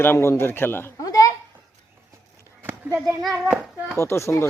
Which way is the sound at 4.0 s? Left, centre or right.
Left.